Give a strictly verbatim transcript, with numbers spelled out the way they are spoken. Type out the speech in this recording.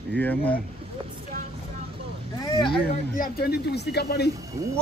Yeah, man. Yeah, yeah, man. You have twenty-two stick up on it.